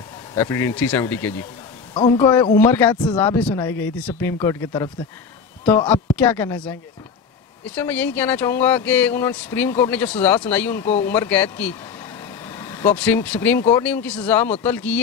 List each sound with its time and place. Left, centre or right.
0.3 s speech: centre